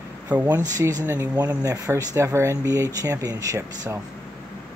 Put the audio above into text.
For one season, and he won them their first ever NBA championship. So.